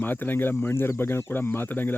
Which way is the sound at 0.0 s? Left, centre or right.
Left.